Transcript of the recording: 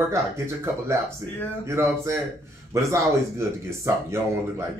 Work out, get your couple laps in. Yeah. You know what I'm saying? But it's always good to get something. You don't want to look like